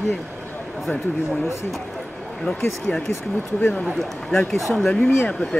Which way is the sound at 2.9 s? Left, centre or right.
Left.